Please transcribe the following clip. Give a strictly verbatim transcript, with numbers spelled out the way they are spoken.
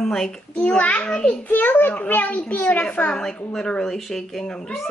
I'm like, You already do look really beautiful. It, but I'm like literally shaking. I'm just